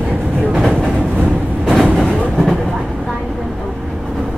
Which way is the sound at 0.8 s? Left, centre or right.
Centre.